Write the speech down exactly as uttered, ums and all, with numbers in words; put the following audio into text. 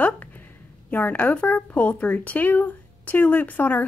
Hook, yarn over, pull through two, two loops on our